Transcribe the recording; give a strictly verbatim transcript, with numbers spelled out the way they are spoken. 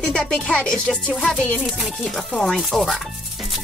I think that big head is just too heavy and he's gonna keep falling over.